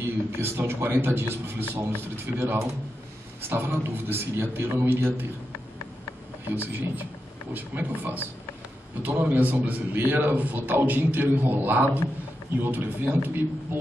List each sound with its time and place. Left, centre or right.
0.0 s a man's voice: right
6.5 s a man's voice: right